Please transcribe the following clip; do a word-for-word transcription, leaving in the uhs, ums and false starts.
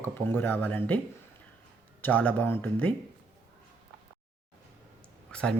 ఒక పొంగు రావాలండి, చాలా బాగుంటుంది. ఒకసారి.